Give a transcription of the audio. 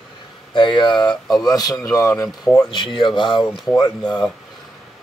A lessons on importance of how important.